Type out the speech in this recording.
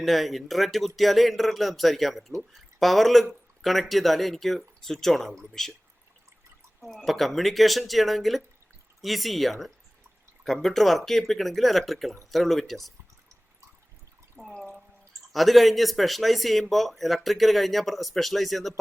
പിന്നെ ഇന്റർനെറ്റ് കുത്തിയാലേ ഇന്റർനെറ്റിൽ സംസാരിക്കാൻ പറ്റുള്ളൂ. പവറിൽ കണക്ട് ചെയ്താലേ എനിക്ക് സ്വിച്ച് ഓൺ ആവുള്ളൂ മെഷീൻ. അപ്പൊ കമ്മ്യൂണിക്കേഷൻ ചെയ്യണമെങ്കിൽ ECE ആണ്, കമ്പ്യൂട്ടർ വർക്ക് ചെയ്യിപ്പിക്കണമെങ്കിൽ ഇലക്ട്രിക്കൽ ആണ്. അത്രേ ഉള്ളൂ വ്യത്യാസം. അത് കഴിഞ്ഞ് സ്പെഷ്യലൈസ് ചെയ്യുമ്പോൾ, ഇലക്ട്രിക്കൽ കഴിഞ്ഞാൽ സ്പെഷ്യലൈസ് ചെയ്യുന്നത്.